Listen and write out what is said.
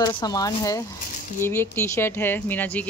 सारा सामान है। ये भी एक टी शर्ट है मीना जी के।